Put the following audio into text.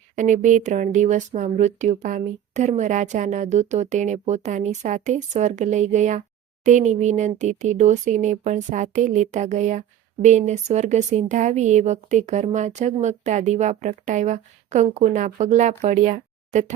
અને 2-3 દિવસમાં મૃત્યુ પામી. ધર્મરાજાના દૂતો તેણે પોતાની સાથે સ્વર્ગ લઈ ગયા. તેની વિનંતીથી ડોશીને પણ સાથે લેતા ગયા. બેન સ્વર્ગ સિંધાવી એ વખતે ઘરમાં ઝગમગતા દીવા પ્રગટાવ્યા, કંકુના પગલાં પડ્યા તથા